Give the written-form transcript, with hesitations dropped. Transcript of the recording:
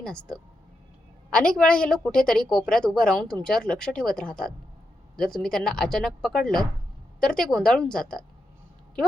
असतं. अनेक वेळा हे लोक कुठेतरी कोपऱ्यात उभं राहून तुमच्यावर लक्ष ठेवत राहतात. जर तुम्ही त्यांना अचानक पकडलं तर ते गोंधळून जातात किंवा.